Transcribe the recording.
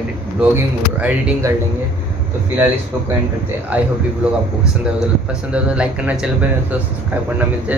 Blogging और editing कर लेंगे। तो फिलहाल इस ब्लॉग को एंड करते हैं। I hope ये ब्लॉग आपको पसंद आया, पसंद आया तो लाइक करना, चैनल पर तो सब्सक्राइब करना। मिलते हैं।